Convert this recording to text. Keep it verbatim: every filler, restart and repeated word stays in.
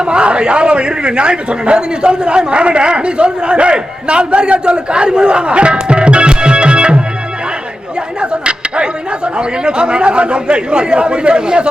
அட யார் அவன் இருக்குது நியாயத்தை சொன்னா? எது நீ சொல்றது நியாயமா? ஆமாடா. நீ சொல்றது நியாயமா? டேய். நாலு பேருக்கு சொல்லு, காரி முழுவாங்க. ஏன், என்ன சொன்னா? டேய், அவன் என்ன சொன்னான்? அவன் என்ன சொன்னான்? நான் சொல்றேன், இரு, இரு, பொறுமையா. நீ.